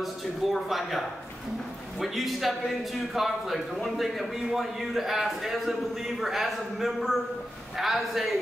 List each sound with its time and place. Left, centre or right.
0.0 s a man's voice: centre